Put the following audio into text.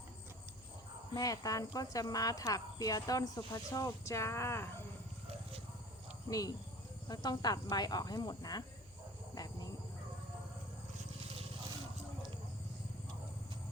แม่ตาลก็จะมาถักเปียต้นสุภโชคจ้า นี่เราต้องตัดใบออกให้หมดนะ แบบนี้